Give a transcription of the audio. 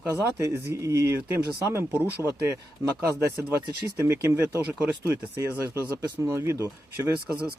Вказати і тим же самим порушувати наказ 1026, тим, яким ви теж користуєтеся. Це є записано на відео, що ви.